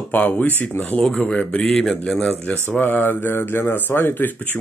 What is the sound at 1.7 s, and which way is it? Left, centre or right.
Speech, centre.